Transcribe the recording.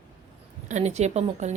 అన్ని చేప ముక్కల్ని.